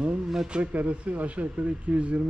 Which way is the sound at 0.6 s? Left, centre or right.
Right.